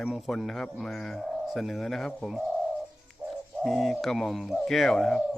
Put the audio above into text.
มงคลนะครับมาเสนอนะครับผม มีกระหม่อมแก้วนะครับ